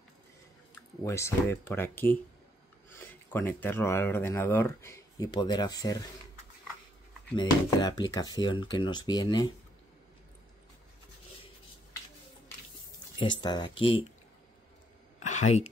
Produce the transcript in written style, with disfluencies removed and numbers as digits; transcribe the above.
USB por aquí, conectarlo al ordenador y poder hacer mediante la aplicación que nos viene, esta de aquí,